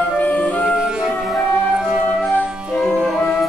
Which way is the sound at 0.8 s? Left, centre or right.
Centre.